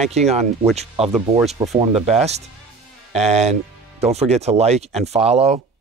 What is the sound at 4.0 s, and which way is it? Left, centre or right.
Speech, centre.